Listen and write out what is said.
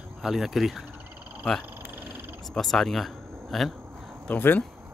Ali naquele... Olha, esse passarinho, ó. Tá vendo? Tão vendo?